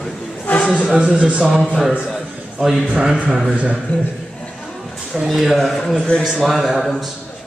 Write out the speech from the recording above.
This is a song for all you prime timers out there. From one of the greatest live albums.